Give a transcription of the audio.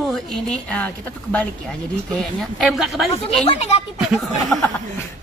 Ini kita tuh kebalik ya. Jadi kayaknya bukan kebalik sih kayaknya. Negatif ya.